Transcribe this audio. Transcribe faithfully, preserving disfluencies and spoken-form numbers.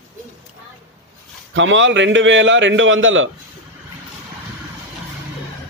కమాల్ రెండు వేల రెండు వందలు.